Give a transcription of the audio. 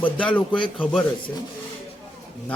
બધા લોકોએ ખબર હશે.